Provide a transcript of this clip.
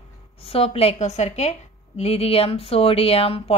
Soap like వచ్చేసరికి lithium, sodium,